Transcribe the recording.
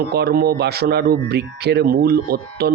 কর্ম বাসনারূপ বৃক্ষের মূল অত্যন্ত।